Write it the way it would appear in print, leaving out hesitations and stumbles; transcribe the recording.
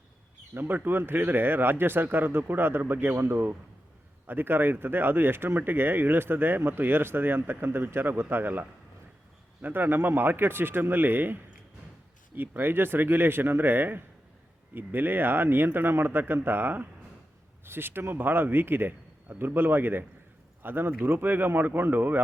Number 2 ಅಂತ ಹೇಳಿದರೆ, ರಾಜ್ಯ ಸರ್ಕಾರದ್ದು ಕೂಡ ಅದರ ಬಗ್ಗೆ ಒಂದು ಅಧಿಕಾರ ಇರ್ತದೆ. ಅದು ಎಷ್ಟರ ಮಟ್ಟಿಗೆ ಇಳಿಸ್ತದೆ ಮತ್ತು ಏರಿಸ್ತದೆ ಅಂತಕ್ಕಂಥ ವಿಚಾರ ಗೊತ್ತಾಗಲ್ಲ. ನಂತರ ನಮ್ಮ ಮಾರ್ಕೆಟ್ ಸಿಸ್ಟಮ್ನಲ್ಲಿ ಈ ಪ್ರೈಸಸ್ ರೆಗ್ಯುಲೇಷನ್, ಅಂದರೆ ಈ ಬೆಲೆಯ ನಿಯಂತ್ರಣ ಮಾಡ್ತಕ್ಕಂಥ ಸಿಸ್ಟಮು ಬಹಳ ವೀಕ್ ಇದೆ, ಅದು ದುರ್ಬಲವಾಗಿದೆ. ಅದನ್ನು ದುರುಪಯೋಗ ಮಾಡಿಕೊಂಡು.